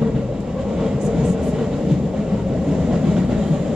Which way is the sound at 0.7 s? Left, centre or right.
Right.